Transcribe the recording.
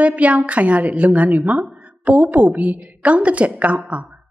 ပြောင်းခံရတဲ့လုပ်ငန်းတွေမှာပိုပိုပြီးကောင်းတဲ့ကောင်းအောင်။